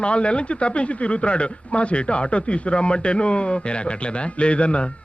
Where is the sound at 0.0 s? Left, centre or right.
Left.